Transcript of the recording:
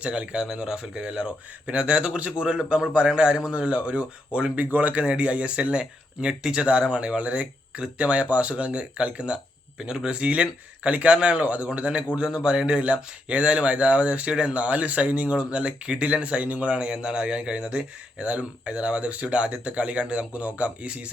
കളിക്കാരനായിരുന്നു Rafale ക്രിവെല്ലാറോ. പിന്നെ അദ്ദേഹത്തെക്കുറിച്ച് കൂടുതൽ നമ്മൾ പറയേണ്ട കാര്യമൊന്നുമില്ലല്ലോ. ഒരു ഒളിമ്പിക് ഗോളൊക്കെ നേടി ISLനെ ഞെട്ടിച്ച താരമാണ്. വളരെ കൃത്യമായ പാസുകൾ കളിക്കുന്ന, പിന്നെ ഒരു ബ്രസീലിയൻ കളിക്കാരനാണല്ലോ, അതുകൊണ്ട് തന്നെ കൂടുതലൊന്നും പറയേണ്ടി വരില്ല. ഏതായാലും ഹൈദരാബാദ് FCയുടെ 4 സൈന്യങ്ങളും നല്ല കിടിലൻ സൈന്യങ്ങളാണ് എന്നാണ് അറിയാൻ കഴിയുന്നത്. ഏതായാലും ഹൈദരാബാദ് FCയുടെ ആദ്യത്തെ കളി കണ്ട് നമുക്ക് നോക്കാം ഈ സീസൺ.